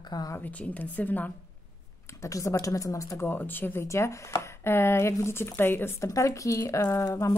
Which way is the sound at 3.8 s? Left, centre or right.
Left.